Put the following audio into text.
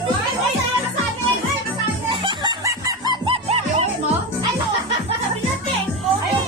Ay, kasali! Ay, kasali! Iuwi mo? Ay, sabi natin.